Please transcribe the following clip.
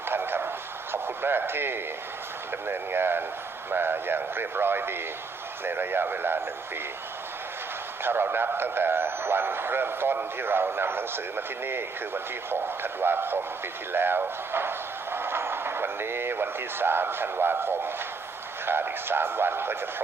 ท่านครับ ขอบคุณมากที่ ดำเนินงานมาอย่างเรียบร้อยดีในระยะเวลา1 ปี ถ้าเรานับตั้งแต่วันเริ่มต้นที่เรานำหนังสือมาที่นี่คือวันที่ 6 ธันวาคมปีที่แล้ว วันนี้วันที่ 3 ธันวาคม ขาดอีก 3 วันก็จะครบ